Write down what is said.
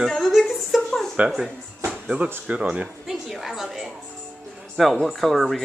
Becca, it looks good on you. Thank you. I love it. Now, what color are we